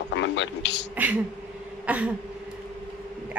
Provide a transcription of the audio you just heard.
คันมันเบิด